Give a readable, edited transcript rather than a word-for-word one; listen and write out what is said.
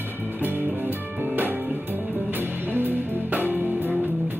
(no speech)